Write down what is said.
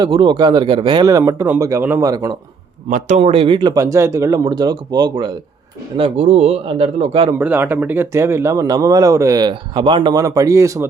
குரு உட்காந்துருக்கார். வேலையில் மட்டும் ரொம்ப கவனமாக இருக்கணும். மற்றவங்களுடைய வீட்டில் பஞ்சாயத்துகளில் முடிஞ்ச அளவுக்கு போகக்கூடாது. ஏன்னா குரு அந்த இடத்துல உட்காரும் பொழுது ஆட்டோமேட்டிக்காக தேவையில்லாமல் நம்ம மேலே ஒரு அபாண்டமான பழியை சும.